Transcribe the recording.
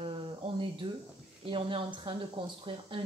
On est deux et on est en train de construire un